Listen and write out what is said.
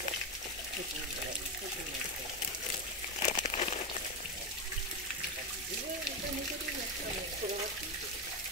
自分が戻るんやったらもうこだわっていいけど。